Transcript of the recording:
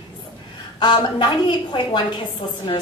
98.1 KISS listeners.